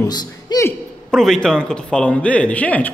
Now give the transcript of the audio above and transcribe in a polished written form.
E aproveitando que eu tô falando dele, gente,